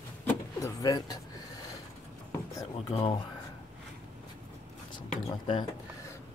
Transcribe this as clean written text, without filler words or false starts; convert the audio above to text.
The vent that will go something like that.